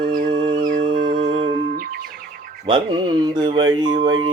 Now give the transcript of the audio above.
வந்து வழி வழி.